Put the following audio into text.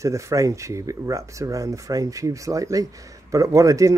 to the frame tube. It wraps around the frame tube slightly. But what I didn't